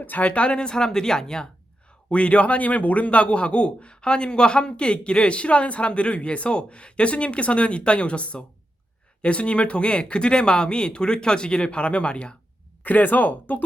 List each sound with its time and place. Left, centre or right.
0.0 s speech: left; by 1.5 s centre
2.0 s a man's voice: left
12.8 s speech: left